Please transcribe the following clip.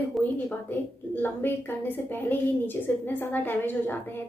हो ही नहीं पाते, लंबे करने से पहले ही नीचे से इतने ज़्यादा डैमेज हो जाते हैं।